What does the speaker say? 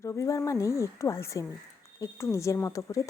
রবিবার মানেই একটু আলসেমি, একটু নিজের মতো করে।